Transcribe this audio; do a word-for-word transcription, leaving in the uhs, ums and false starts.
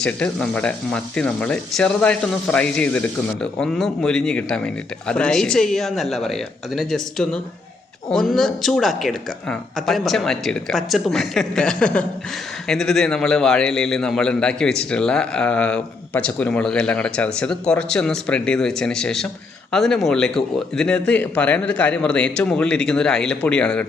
വെച്ചിട്ട് നമ്മുടെ മത്തി നമ്മൾ ചെറുതായിട്ടൊന്ന് ഫ്രൈ ചെയ്തെടുക്കുന്നുണ്ട്, ഒന്ന് മുരിഞ്ഞ് കിട്ടാൻ വേണ്ടിയിട്ട്. ഫ്രൈ ചെയ്യുക എന്നല്ല പറയുക, അതിനെ ജസ്റ്റ് ഒന്ന് ഒന്ന് ചൂടാക്കി എടുക്കുക, ആ, പച്ച മാറ്റിയെടുക്കുക. പച്ചപ്പ് മാറ്റിയെടുക്കുക. എന്നിട്ട് ഇതേ നമ്മൾ വാഴയിലയിൽ നമ്മൾ ഉണ്ടാക്കി വെച്ചിട്ടുള്ള ആ, പച്ചക്കുരുമുളക് എല്ലാം കൂടെ ചതച്ചത് കുറച്ചൊന്ന് സ്പ്രെഡ് ചെയ്ത് വെച്ചതിന് ശേഷം അതിന് മുകളിലേക്ക് ഒ- ഇതിനകത്ത് പറയാനൊരു കാര്യം പറഞ്ഞാൽ ഏറ്റവും മുകളിലിരിക്കുന്ന ഒരു അയിലപ്പൊടിയാണ് കേട്ടോ.